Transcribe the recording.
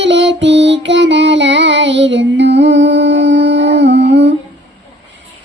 തീക്കനലായിരുന്നു.